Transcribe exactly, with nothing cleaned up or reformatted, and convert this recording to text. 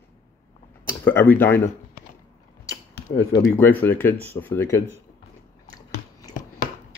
For every diner. It'll be great for the kids. For the kids.